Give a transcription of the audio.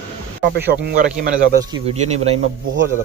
वहाँ पे शॉपिंग वगैरह की, मैंने ज़्यादा उसकी वीडियो नहीं बनाई, मैं बहुत ज़्यादा।